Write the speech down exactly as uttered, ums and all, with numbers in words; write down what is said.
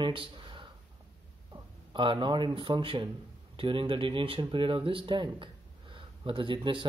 Units are not in function during the detention period of this tank. मतलब जितने।